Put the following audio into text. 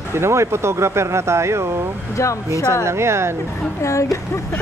Tignan mo, may photographer na tayo. Minsan Jump shot. Lang yan.